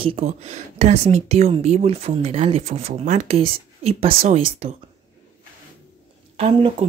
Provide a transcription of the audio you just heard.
México transmitió en vivo el funeral de Fofo Márquez y pasó esto. AMLO.